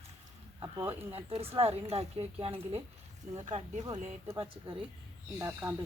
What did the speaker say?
അപ്പോൾ ഇങ്ങനത്തെ ഒരു സ്ലറി ഉണ്ടാക്കി വെക്കുകയാണെങ്കിൽ നിങ്ങൾക്ക് അടിപൊളിയായിട്ട് പച്ചക്കറി ഉണ്ടാക്കാൻ പറ്റും.